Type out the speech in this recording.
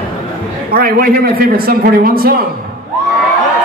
All right, want to hear my favorite Sum 41 song?